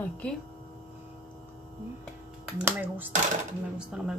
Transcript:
Aquí. No me gusta, no me gusta, no me